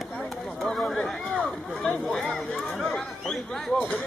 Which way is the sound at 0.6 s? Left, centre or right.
Centre.